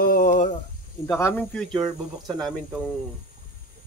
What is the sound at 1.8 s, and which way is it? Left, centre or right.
Speech, centre.